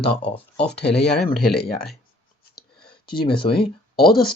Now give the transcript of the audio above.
Without of။ Of ထည့်လဲရတယ်မထည့်လဲရတယ်။ကြည့်ကြည့်မယ်ဆိုရင် all the